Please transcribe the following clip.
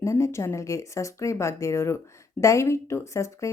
ನನ್ನ ಚಾನಲ್ಗೆ ಸಬ್ಸ್ಕ್ರೈಬ್ ಆಗದೇ ಇರೋರು ದಯವಿಟ್ಟು ಸಬ್ಸ್ಕ್ರೈಬ್.